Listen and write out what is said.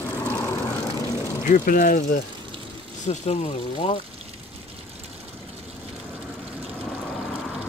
Dripping out of the system that we want.